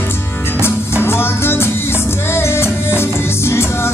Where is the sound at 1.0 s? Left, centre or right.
Left.